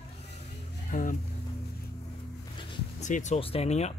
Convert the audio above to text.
See, it's all standing up.